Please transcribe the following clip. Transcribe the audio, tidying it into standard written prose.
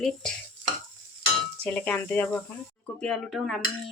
ছেলেকে আনতে যাবো এখন। কপি আলুটাও নামিয়ে।